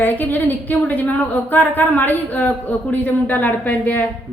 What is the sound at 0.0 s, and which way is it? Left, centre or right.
Speech, left.